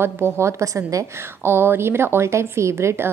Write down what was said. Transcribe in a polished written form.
बहुत पसंद है और ये मेरा all time favourite.